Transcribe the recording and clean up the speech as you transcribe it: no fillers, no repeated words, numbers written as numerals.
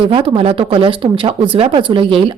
जेव्हा तुम्हाला तो कलश तुमच्या उजव्या बाजूला येईल.